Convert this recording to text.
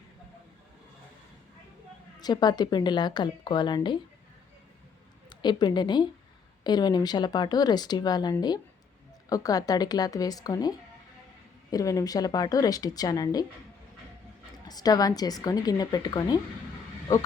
చపాతీ పిండిలా కలుపుకోవాలండి. ఈ పిండిని 20 నిమిషాల పాటు రెస్ట్ ఇవ్వాలండి. ఒక తడి క్లాత్ వేసుకొని 20 నిమిషాల పాటు రెస్ట్ ఇచ్చానండి. స్టవ్ ఆన్ చేసుకొని గిన్నె పెట్టుకొని ఒక